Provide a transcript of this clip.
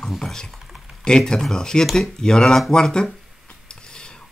Comparación. Este ha tardado 7 y ahora la cuarta.